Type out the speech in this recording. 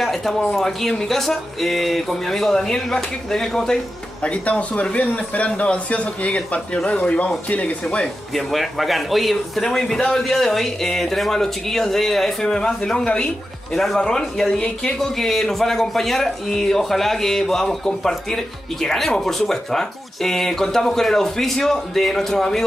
Estamos aquí en mi casa con mi amigo Daniel Vázquez. Daniel, ¿cómo estáis? Aquí estamos súper bien, esperando ansiosos que llegue el partido luego y vamos Chile que se puede. Bien, bueno, bacán. Oye, tenemos invitado el día de hoy, tenemos a los chiquillos de FM Más de Longaví, el Albarrón y a DJ Keko, que nos van a acompañar y ojalá que podamos compartir y que ganemos, por supuesto, ¿eh? Contamos con el auspicio de nuestros amigos.